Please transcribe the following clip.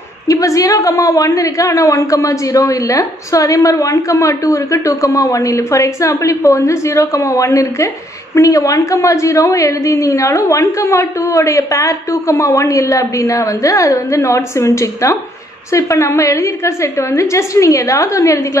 இப்போ 0, 1 இருக்குது, ஆனால் 1, 0 இல்லை. ஸோ அதே மாதிரி 1, 2 இருக்குது, 2, 1 இல்லை. ஃபார் எக்ஸாம்பிள் இப்போ வந்து 0, 1 இருக்குது. இப்போ நீங்கள் 1, 0 எழுதியிருந்தீங்கனாலும் 1, 2 உடைய பேர் 2, 1 இல்லை அப்படின்னா வந்து அது வந்து not symmetric தான். ஸோ இப்போ நம்ம எழுதியிருக்கிற செட்டு வந்து ஜஸ்ட் நீங்கள் ஏதாவது ஒன்று எழுதிக்கலாம்.